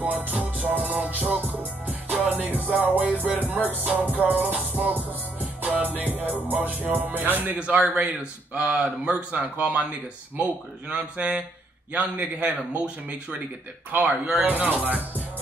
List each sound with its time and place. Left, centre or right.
0.0 s music: right
8.5 s a man's voice: right
13.9 s music: right